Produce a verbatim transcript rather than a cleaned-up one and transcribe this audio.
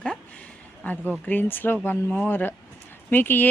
అదిగో గ్రీన్స్లో one more. మీకు ఏ.